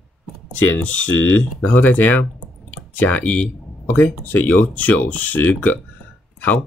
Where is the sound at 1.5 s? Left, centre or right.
Left.